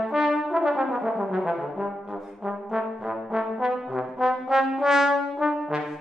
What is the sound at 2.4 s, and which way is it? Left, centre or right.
Trombone, centre.